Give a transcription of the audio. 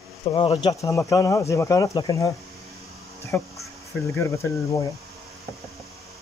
طبعا رجعتها مكانها زي ما كانت، لكنها تحك في قربة الموية.